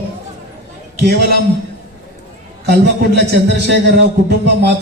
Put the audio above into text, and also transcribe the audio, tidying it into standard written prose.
కేవలం కల్వకుంట్ల చంద్రశేఖరరావు కుటుంబం మాత్రమే.